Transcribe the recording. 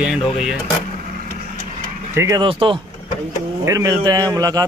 And हो गई है। ठीक है दोस्तों, फिर मिलते हैं, मुलाकात।